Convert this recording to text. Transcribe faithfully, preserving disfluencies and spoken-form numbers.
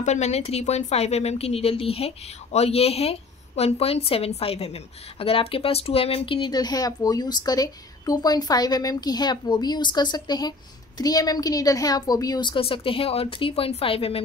पर मैंने three point five M M की नीडल ली है और ये है one point seven five M M. अगर आपके पास to M M की नीडल है आप वो यूज़ करें, two point five M M की है आप वो भी यूज़ कर सकते हैं, three M M की नीडल है आप वो भी यूज़ कर सकते हैं और three point five M M.